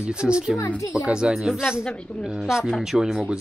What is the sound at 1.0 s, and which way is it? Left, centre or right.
Speech, centre.